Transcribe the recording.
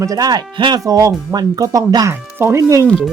มันจะได้ 5 ซองมันก็ต้องได้ซองที่1